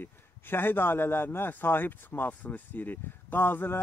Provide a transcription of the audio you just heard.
Şəhid ailələrinə sahib çıxmasını istəyirik. Qazilərə.